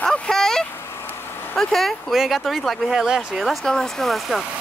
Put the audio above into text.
Okay. Okay. We ain't got the wreath like we had last year. Let's go, let's go, let's go.